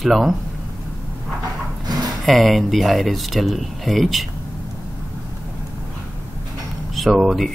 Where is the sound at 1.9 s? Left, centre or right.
Right.